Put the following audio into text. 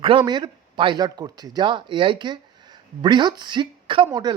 গ্রামের পাইলট করছে, যা এআইকে বৃহৎ শিক্ষা মডেল।